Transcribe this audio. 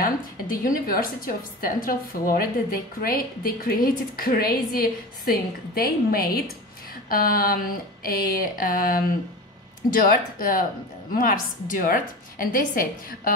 At the University of Central Florida, they created crazy thing. They made a dirt, Mars dirt, and they say,